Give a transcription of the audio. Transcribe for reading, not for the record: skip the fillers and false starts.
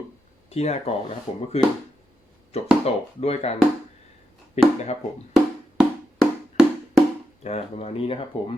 ที่หน้ากลองนะครับผมก็คือ จบ stroke ด้วยการ ปิดนะครับผม ประมาณนี้นะครับผม